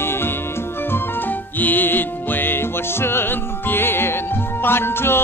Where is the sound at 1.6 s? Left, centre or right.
Left.